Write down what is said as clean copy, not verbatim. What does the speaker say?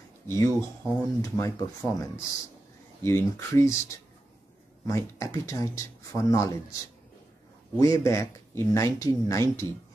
You honed my performance. You increased my appetite for knowledge. Way back in 1990,